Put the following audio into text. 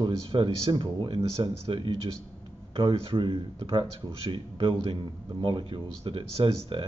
Is fairly simple in the sense that you just go through the practical sheet building the molecules that it says there.